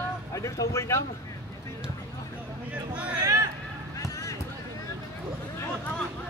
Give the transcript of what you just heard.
Anh Đức thông minh lắm.